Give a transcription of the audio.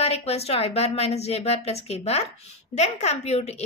Bar equals to I bar minus J bar plus K bar. Then compute.